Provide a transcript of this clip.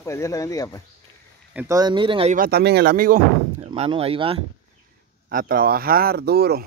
Pues Dios le bendiga, pues. Entonces miren, ahí va también el amigo, hermano, ahí va a trabajar duro.